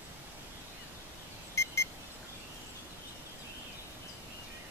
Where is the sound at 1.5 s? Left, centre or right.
Left.